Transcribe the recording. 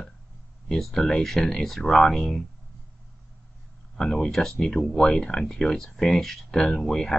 Installation is running, and we just need to wait until it's finished. Then we